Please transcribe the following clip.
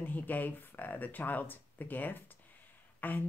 He gave the child the gift, and